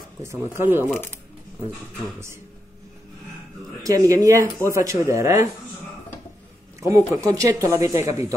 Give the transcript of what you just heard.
Questa mi è caduta, ma la mettiamo così. Ok, amiche mie, poi faccio vedere, eh. Comunque il concetto l'avete capito.